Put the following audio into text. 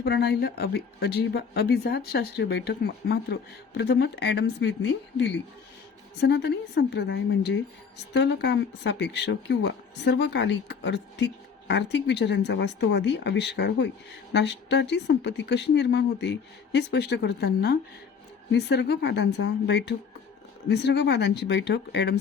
प्रणालीला अभिजात शास्त्रीय बैठक मात्र प्रथमच ॲडम स्मिथने दिली. सनातनी संप्रदाय म्हणजे स्थलसापेक्ष किंवा सर्वकालिक आर्थिक विचारांचा वास्तववादी आविष्कार होय. राष्ट्राची संपत्ती कशी निर्माण होते हे स्पष्ट करताना निसर्गवादांची बैठक ॲडम.